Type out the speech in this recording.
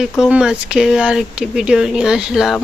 আলাইকুম। আজকে আরেকটি ভিডিও নিয়ে আসলাম।